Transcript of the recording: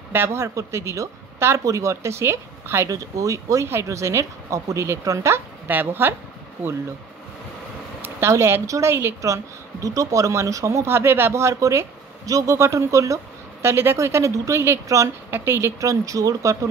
ব্যবহার করতে দিল, তার পরিবর্তে সে ওই হাইড্রোজেনের অপর ইলেকট্রনটা ব্যবহার করলো। তাহলে এক জোড়া ইলেকট্রন দুটো পরমাণু সমভাবে ব্যবহার করে যৌগ গঠন করলো। তাহলে দেখো, এখানে দুটো ইলেকট্রন একটা ইলেকট্রন জোড় গঠন।